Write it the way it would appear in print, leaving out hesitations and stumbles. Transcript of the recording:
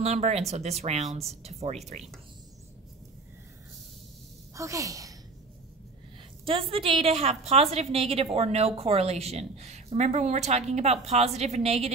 Number, and so this rounds to 43. Okay. Does the data have positive, negative, or no correlation? Remember when we're talking about positive and negative,